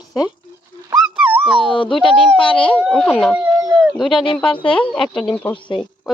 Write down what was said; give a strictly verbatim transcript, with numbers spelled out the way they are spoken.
তো দুইটা ডিম পারে ওখান না, দুইটা ডিম পারছে, একটা ডিম পড়ছে।